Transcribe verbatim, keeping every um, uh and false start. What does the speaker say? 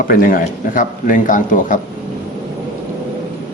เป็นยังไงนะครับเล็งกลางตัวครับ